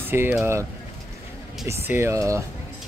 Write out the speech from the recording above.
C'est